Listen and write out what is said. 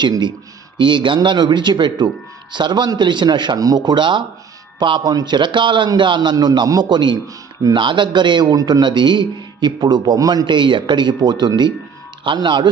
ఈ గంగను విడిచిపెట్టు. సర్వం తెలిసిన షణ్ముఖుడా, పాపం చిరకాలంగా నన్ను నమ్ముకొని నా దగ్గరే ఉంటున్నది, ఇప్పుడు బొమ్మంటే ఎక్కడికి పోతుంది అన్నాడు.